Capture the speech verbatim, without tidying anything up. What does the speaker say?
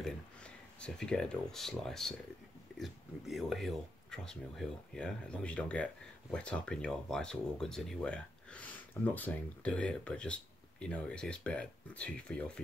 So if you get a little slice, it, it'll heal. Trust me, it'll heal. Yeah, as long as you don't get wet up in your vital organs anywhere. I'm not saying do it, but just, you know, it's, it's better to for your for